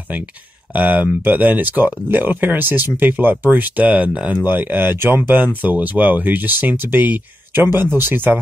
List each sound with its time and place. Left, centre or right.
0.1 s speech: centre